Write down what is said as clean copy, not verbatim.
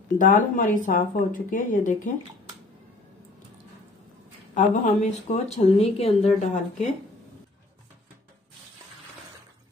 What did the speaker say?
दाल हमारी साफ हो चुकी है, ये देखें। अब हम इसको छलनी के अंदर डाल के।